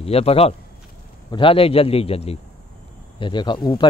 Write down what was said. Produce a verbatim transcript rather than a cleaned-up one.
ये पकड़, उठा ले जल्दी जल्दी। ये देखा ऊपर।